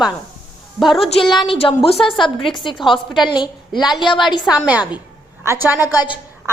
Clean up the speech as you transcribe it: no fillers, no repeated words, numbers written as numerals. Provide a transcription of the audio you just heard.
ભરૂચ જિલ્લાની Jambusar sub district હોસ્પિટલની લાલિયાવાડી સામે આવી. અચાનક જ.